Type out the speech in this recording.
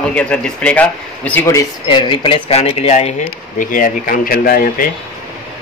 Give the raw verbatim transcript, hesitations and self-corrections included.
हो गया था डिस्प्ले का, उसी को रिप्लेस कराने के लिए आए हैं। देखिए अभी काम चल रहा है यहाँ पे।